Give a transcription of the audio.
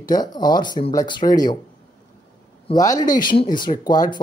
Or simplex radio. Validation is required.